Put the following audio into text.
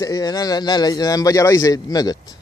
Nem vagy el a izé mögött.